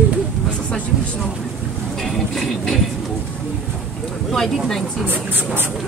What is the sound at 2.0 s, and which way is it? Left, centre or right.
Music, centre.